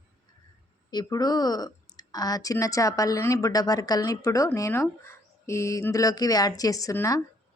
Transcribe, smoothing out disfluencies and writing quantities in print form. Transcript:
ఇప్పుడు ఆ చిన్న చేపలని, బుడ్డ పరకల్ని ఇప్పుడు నేను ఇందులోకి యాడ్ చేస్తున్నా.